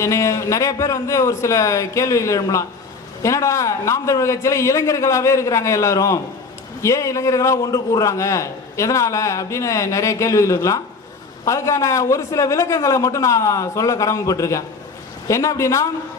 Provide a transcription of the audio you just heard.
என்னை நிறைய பேர் வந்து ஒரு சில கேள்விகள் எழுப்பலாம். என்னடா நாம் தமிழர் கட்சியில் இளைஞர்களாகவே இருக்கிறாங்க எல்லாரும், ஏன் இளைஞர்களாக ஒன்று கூடுறாங்க, எதனால் அப்படின்னு நிறைய கேள்விகள் இருக்கலாம். அதுக்கான ஒரு சில விளக்கங்களை மட்டும் நான் சொல்ல கடமைப்பட்டிருக்கேன். என்ன அப்படின்னா,